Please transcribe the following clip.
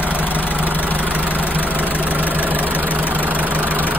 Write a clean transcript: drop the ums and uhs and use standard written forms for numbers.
(no speech)